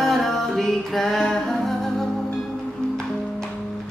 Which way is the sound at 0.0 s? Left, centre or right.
Centre.